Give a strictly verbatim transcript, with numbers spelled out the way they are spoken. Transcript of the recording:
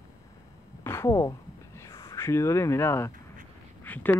Pouh, je suis désolé, mais là, je suis tellement...